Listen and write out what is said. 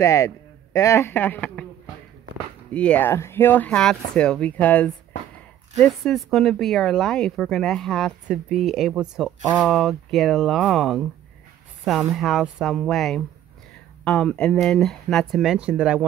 Said. Yeah, he'll have to, because this is going to be our life. We're going to have to be able to all get along somehow, some way. And then, not to mention that I want